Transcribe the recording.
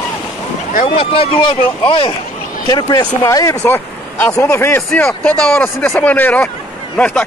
É uma atrás do outro, olha. Quem não conhece o Maí, pessoal, as ondas vêm assim, ó, toda hora assim, dessa maneira, ó. Nós tá